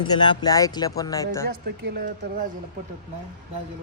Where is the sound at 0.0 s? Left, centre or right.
Centre.